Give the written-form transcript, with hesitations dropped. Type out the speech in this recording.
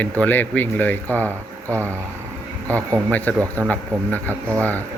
เป็นตัวเลขวิ่งเลยก็คงไม่สะดวกสำหรับผมนะครับ เพราะว่า